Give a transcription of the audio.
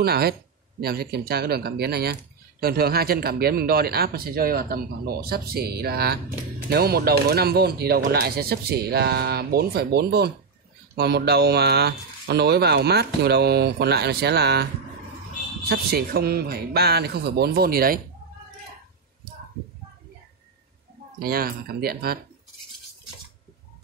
Nào hết. Mình sẽ kiểm tra cái đường cảm biến này nhá. Thường thường hai chân cảm biến mình đo điện áp nó sẽ rơi vào tầm khoảng độ xấp xỉ là, nếu một đầu nối 5V thì đầu còn lại sẽ xấp xỉ là 4,4V. Còn một đầu mà nó nối vào mát thì đầu còn lại nó sẽ là xấp xỉ 0,3 đến 0,4V gì đấy. Này nha, cắm điện phát.